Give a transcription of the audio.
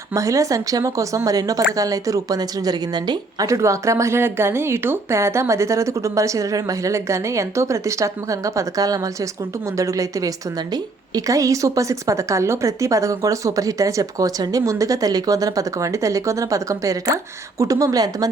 మహిళల సంక్షేమం కోసం మరెన్నో పథకాలను అయితే రూపొందించడం జరిగిందండి. అటు డ్వాక్రా మహిళలకు కానీ, ఇటు పేద మధ్యతరగతి కుటుంబాలకు చెందినటువంటి మహిళలకు కానీ ఎంతో ప్రతిష్టాత్మకంగా పథకాలను అమలు చేసుకుంటూ ముందడుగులు అయితే వేస్తుందండి. ఇక ఈ సూపర్ 6 పథకాల్లో ప్రతి పథకం కూడా సూపర్ హిట్ అని చెప్పుకోవచ్చండి. ముందుగా తల్లికి వందన పథకం అండి. తల్లికి వందన పథకం పేరిట కుటుంబంలో ఎంతమంది